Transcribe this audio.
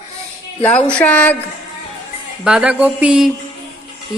লাউ শাক, বাঁধাকপি।